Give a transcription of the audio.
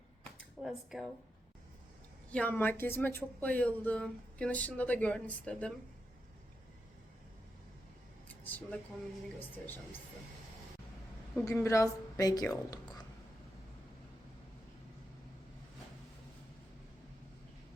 Let's go. Ya makyajıma çok bayıldım. Gün ışığında da görün istedim. Şimdi kombinimi göstereceğim size. Bugün biraz baggy olduk.